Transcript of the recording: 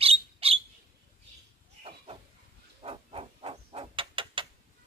(no speech)